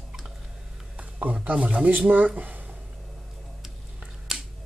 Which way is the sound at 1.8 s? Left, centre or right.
Right.